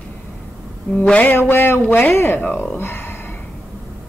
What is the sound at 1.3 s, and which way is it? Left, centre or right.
Speech, left.